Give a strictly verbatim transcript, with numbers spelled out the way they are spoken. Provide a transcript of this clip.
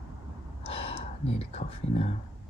I need a coffee now.